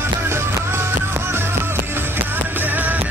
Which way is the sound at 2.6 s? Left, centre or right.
Right.